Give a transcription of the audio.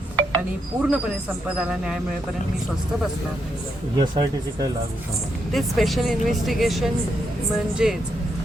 आणि पूर्णपणे संपदाला न्याय मिळेपर्यंत मी स्वस्थ बसणार नाही. SITचे काय लागू? ते स्पेशल इन्व्हेस्टिगेशन म्हणजेच.